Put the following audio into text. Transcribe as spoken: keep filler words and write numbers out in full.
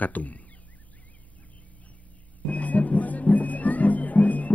Katún.